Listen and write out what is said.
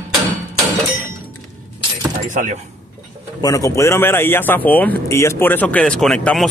Ahí salió. Bueno, como pudieron ver, ahí ya zafó. Y es por eso que desconectamos.